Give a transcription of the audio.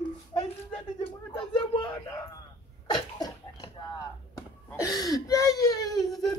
Naye.